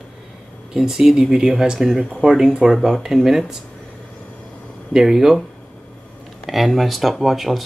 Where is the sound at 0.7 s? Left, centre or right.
Centre.